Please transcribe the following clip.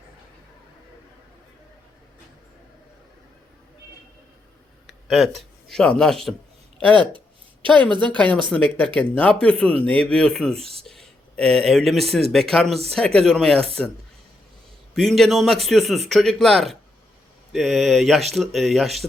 Evet, şu anda açtım. Evet, çayımızın kaynamasını beklerken ne yapıyorsunuz, ne yapıyorsunuz? Evli misiniz, bekar mısınız? Herkes yoruma yazsın. Büyüyünce ne olmak istiyorsunuz çocuklar? Yaşlı.